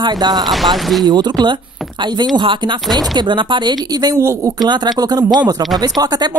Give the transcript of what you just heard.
Raidar a base de outro clã. Aí vem o hack na frente, quebrando a parede, e vem o clã atrás colocando bomba, tropa. Às vezes coloca até bomba.